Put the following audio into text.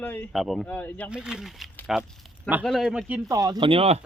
เลย ครับผม ยังไม่อิ่ม ครับ เราก็เลยมากินต่อที่ ข้าวเหนียว